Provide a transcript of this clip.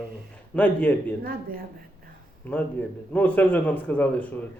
На діабет. На діабет. Да. На діабет. Ну, це вже нам сказали, що.